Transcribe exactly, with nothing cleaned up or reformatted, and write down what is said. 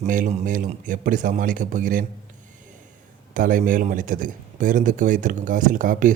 மேலும் மேலும். எப்படி சமாளிக்கப் போகிறேன்? தலை மேலும் வலித்தது. பேருந்துக்கு வைத்திருக்கும் காசில் காபி.